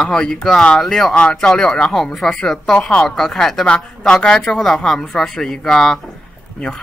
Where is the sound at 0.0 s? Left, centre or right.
Centre.